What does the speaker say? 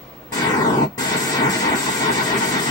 (no speech)